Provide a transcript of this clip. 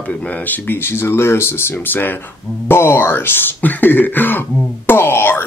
It, man. She's a lyricist, you know what I'm saying? Bars. Bars.